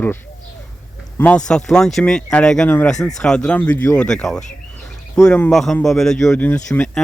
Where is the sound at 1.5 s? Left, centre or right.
Centre.